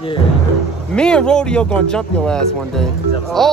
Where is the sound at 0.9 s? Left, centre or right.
Centre.